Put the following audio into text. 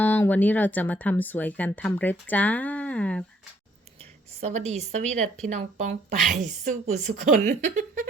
อง วันนี้เราจะมาทำสวยกันทำเล็บจ้า สวัสดีสวีดัสพี่น้องปองไปสู้กูสุคน